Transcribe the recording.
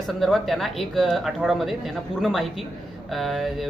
संदर्भात त्यांना एक आठवड्यामध्ये त्यांना पूर्ण माहिती.